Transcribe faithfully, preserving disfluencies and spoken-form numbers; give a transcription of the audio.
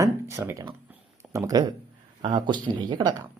ശ്രമിക്കണം. നമുക്ക് ആ ക്വസ്റ്റ്യനിലേക്ക് കടക്കാം.